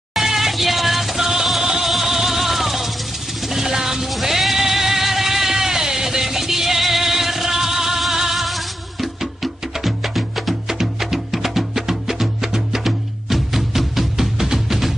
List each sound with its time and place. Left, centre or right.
0.1 s music: centre
3.4 s a sound: centre
4.0 s music: centre
10.7 s music: centre